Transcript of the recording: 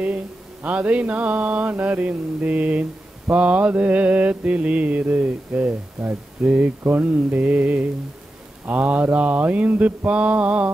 அதை நான் அறிந்தேன், பாதத்தில் இருக்க கற்றுக்கொண்டேன். ஆராய்ந்து.